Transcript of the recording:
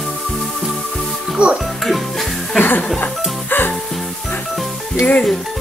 Good. 이거.